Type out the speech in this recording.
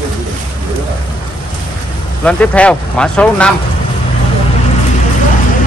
Lên tiếp theo mã số 5.